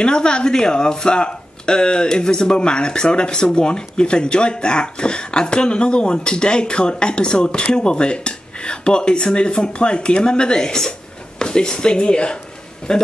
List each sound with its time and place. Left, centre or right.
0.0 s speech: left